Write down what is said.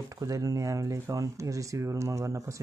को जहिले नि हामीले एकाउन्ट रिसिभेबलमा गर्न पछि।